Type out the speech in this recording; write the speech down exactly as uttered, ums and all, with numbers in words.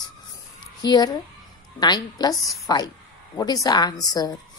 Here nine plus five. What is the answer?